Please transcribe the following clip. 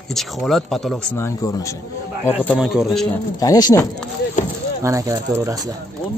Ichki holat, потолок qismining ko'rinishi. Orqa tomon ko'rinishi. Конечно. Mana akalar, ko'raverasizlar.